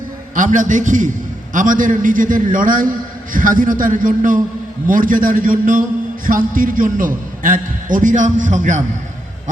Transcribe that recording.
আমরা দেখি আমাদের নিজেদের লড়াই স্বাধীনতার জন্য, মর্যাদার জন্য, শান্তির জন্য এক অবিরাম সংগ্রাম।